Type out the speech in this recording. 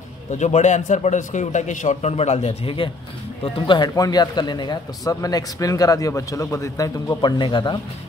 तो जो बड़े आंसर पड़े उसको ही उठा के शॉर्ट नोट में डाल दिया, ठीक है। तो तुमको हेड पॉइंट याद कर लेने का, तो सब मैंने एक्सप्लेन करा दिया बच्चों लोग, बस इतना ही तुमको पढ़ने का था।